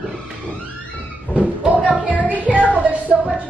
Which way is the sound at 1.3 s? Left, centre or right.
Right.